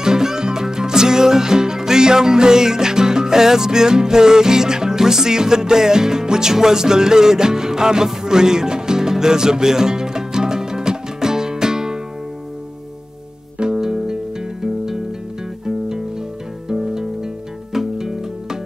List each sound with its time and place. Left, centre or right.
0.0 s music: centre
13.7 s music: centre
16.6 s music: centre